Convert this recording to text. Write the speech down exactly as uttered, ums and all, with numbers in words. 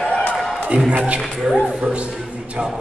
Even at your very first Z Z Top.